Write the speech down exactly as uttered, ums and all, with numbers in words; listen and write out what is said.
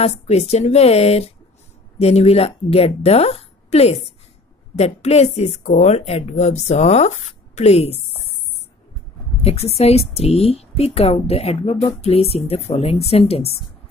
Ask question where, then you will get the place. That place is called adverbs of place. Exercise three. Pick out the adverb of place in the following sentence.